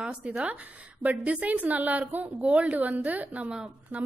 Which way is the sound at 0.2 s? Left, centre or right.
Right.